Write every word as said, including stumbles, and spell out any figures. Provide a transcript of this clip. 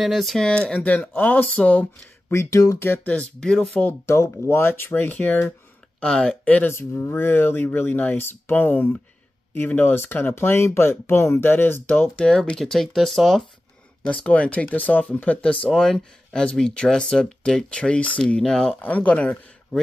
In his hand. And then also we do get this beautiful dope watch right here. Uh, it is really, really nice. Boom. Even though it's kind of plain, but boom, that is dope there. We could take this off. Let's go ahead and take this off and put this on as we dress up Dick Tracy. Now, I'm gonna